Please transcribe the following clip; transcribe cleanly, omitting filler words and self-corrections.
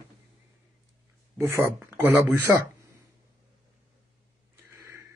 Bofa kola buisa.